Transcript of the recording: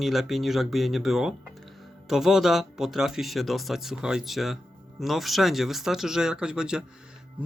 Lepiej niż jakby jej nie było. To woda potrafi się dostać, słuchajcie, no wszędzie. Wystarczy, że jakaś będzie